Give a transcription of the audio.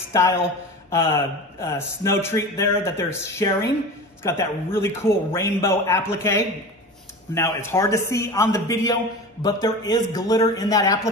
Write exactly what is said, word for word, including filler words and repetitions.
Style uh, uh, snow treat there that they're sharing. It's got that really cool rainbow applique. Now, it's hard to see on the video, but there is glitter in that applique.